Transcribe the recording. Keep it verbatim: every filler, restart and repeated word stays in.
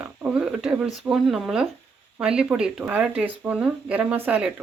ഒരു table spoon നമ്മൾ മല്ലിപ്പൊടി ഇട്ടു. അര ടീസ്പൂണ് ഗരം മസാല ഇട്ടു.